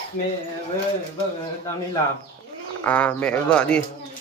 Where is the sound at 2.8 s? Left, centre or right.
Centre.